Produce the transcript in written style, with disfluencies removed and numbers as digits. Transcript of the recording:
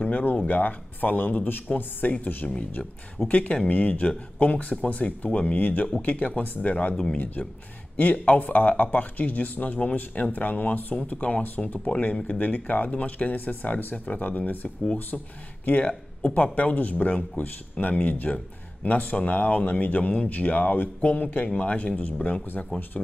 Primeiro lugar, falando dos conceitos de mídia. O que que é mídia? Como que se conceitua mídia? O que que é considerado mídia? E a partir disso nós vamos entrar num assunto que é um assunto polêmico e delicado, mas que é necessário ser tratado nesse curso, que é o papel dos brancos na mídia nacional, na mídia mundial e como que a imagem dos brancos é construída.